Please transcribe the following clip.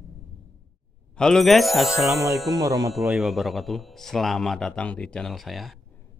Halo guys, assalamualaikum warahmatullahi wabarakatuh. Selamat datang di channel saya.